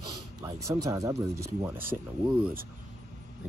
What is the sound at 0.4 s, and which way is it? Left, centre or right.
Speech, centre.